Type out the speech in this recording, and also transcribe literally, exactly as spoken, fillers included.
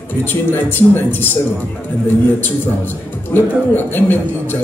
Between nineteen ninety-seven and the year two thousand. Lepora M N D.